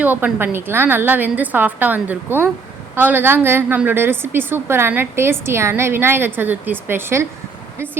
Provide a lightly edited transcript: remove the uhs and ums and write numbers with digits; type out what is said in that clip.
Open பண்ணிக்கலாம். நல்லா வெந்து சாஃப்டாக வந்திருக்கும். அவ்வளோதாங்க நம்மளோட ரெசிபி. சூப்பரான டேஸ்டியான விநாயகர் சதுர்த்தி ஸ்பெஷல். அரிசி.